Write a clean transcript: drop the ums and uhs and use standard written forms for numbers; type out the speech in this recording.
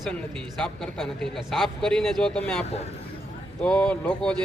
નથી, સાફ કરતા નથી. એટલે સાફ કરીને જો તમે આપો તો લોકો જે